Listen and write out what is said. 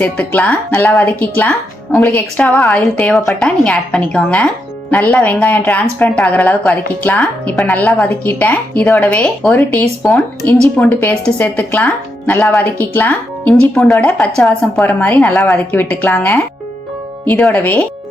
சேர்த்துக்கலாம். நல்லா வதக்கிக்கலாம். உங்களுக்கு எக்ஸ்ட்ராவா ஆயில் தேவைப்பட்டா நீங்க ஆட் பண்ணிக்கோங்க. நல்லா வெங்காயம் டிரான்ஸ்பரண்ட் ஆகிற அளவுக்கு வதக்கிக்கலாம். இப்போ நல்லா வதக்கிட்டேன். இதோடவே 1 டீஸ்பூன் இஞ்சி பூண்டு பேஸ்ட் சேர்த்துக்கலாம். நல்லா வதக்கிக்கலாம். இஞ்சி பூண்டோட பச்சை வாசம் போற மாதிரி நல்லா வதக்கி விட்டுக்கலாங்க. இதோடவே